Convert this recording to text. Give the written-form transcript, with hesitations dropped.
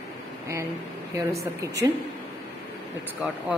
And here is the kitchen. It's got all